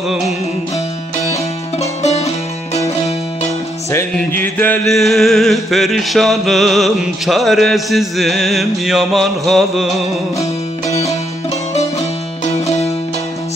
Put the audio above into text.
Sen gideli perişanım, çaresizim, yaman halım.